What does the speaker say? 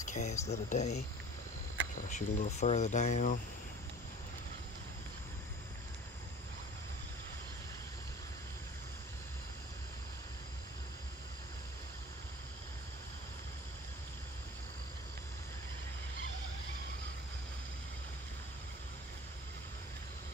Cast of the day. Try to shoot a little further down.